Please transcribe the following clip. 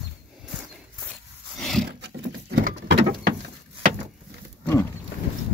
Huh.